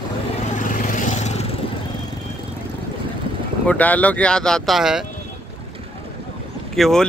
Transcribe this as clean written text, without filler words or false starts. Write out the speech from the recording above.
वो डायलॉग याद आता है कि होली।